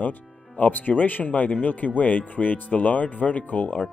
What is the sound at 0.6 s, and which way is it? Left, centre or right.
Speech, left.